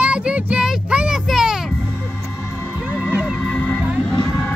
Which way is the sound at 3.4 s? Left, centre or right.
Centre.